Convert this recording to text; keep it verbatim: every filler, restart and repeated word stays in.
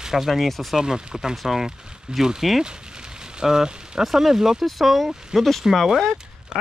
Każda nie jest osobno, tylko tam są dziurki. A same wloty są no dość małe,